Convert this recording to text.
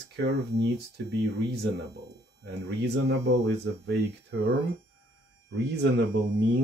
Curve needs to be reasonable, and reasonable is a vague term. Reasonable means